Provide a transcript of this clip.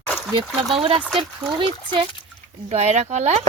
বিপ্লব বাবুর আজকের খুব ইচ্ছে ডয়রা কলার।